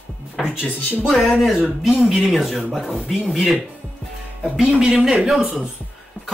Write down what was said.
Bütçesi. Şimdi buraya ne yazıyorum? 1000 birim yazıyorum. Bakın 1000 birim. Ya 1000 birim ne biliyor musunuz?